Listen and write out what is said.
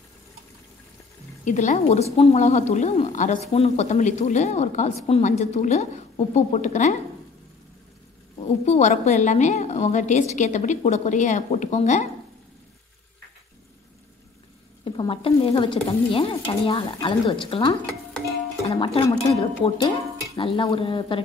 இதில் ஒரு ஸ்பூன் மிளகாத்தூள், அரை ஸ்பூன் கொத்தமல்லி தூள், ஒரு 1/4 ஸ்பூன் மஞ்சத்தூள், உப்பு போட்டுக்கிறேன். உப்பு உரப்பு எல்லாமே உங்கள் டேஸ்ட்டுக்கு ஏற்றபடி கூட குறைய போட்டுக்கோங்க. இப்போ மட்டன் வேக வச்ச தண்ணியை தனியாக அளந்து வச்சுக்கலாம். அந்த மட்டனை மட்டும் இதில் போட்டு நல்லா ஒரு